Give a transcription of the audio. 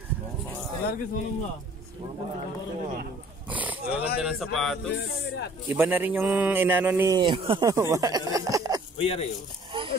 Maganda ng sapatos. Iba na rin yung inano ni Uy, are, oh.